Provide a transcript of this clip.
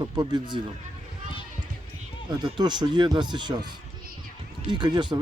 По бензину. Это то, що є на сейчас. И, конечно,